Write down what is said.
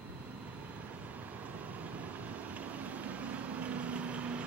(no speech)